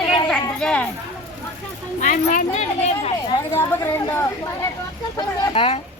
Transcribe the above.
ఒక దెబ్బకి రెండు.